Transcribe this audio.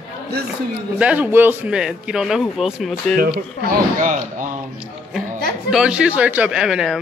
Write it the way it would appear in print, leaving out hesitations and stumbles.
This is who you look That's Will Smith. You don't know who Will Smith is. Oh God. Don't you search up Eminem.